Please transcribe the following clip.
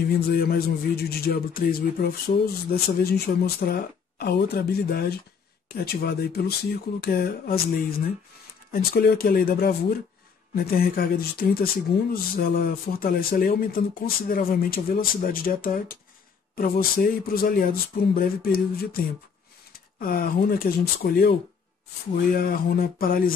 Bem-vindos aí a mais um vídeo de Diablo 3 Reaper of Souls. Dessa vez a gente vai mostrar a outra habilidade que é ativada aí pelo círculo, que é as leis, né? A gente escolheu aqui a lei da bravura, né? Tem a recarga de 30 segundos, ela fortalece a lei, aumentando consideravelmente a velocidade de ataque para você e para os aliados por um breve período de tempo. A runa que a gente escolheu foi a runa paralisante.